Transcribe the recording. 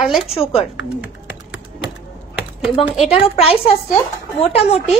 পার্লের চোকার, এবং এটারও প্রাইস আসছে মোটামুটি।